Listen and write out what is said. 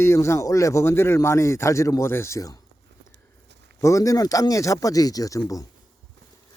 이 영상 원래 버건디를 많이 달지를 못했어요. 버건디는 땅에 자빠져 있죠, 전부.